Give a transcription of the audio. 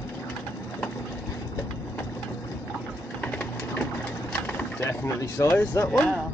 Definitely size, that one.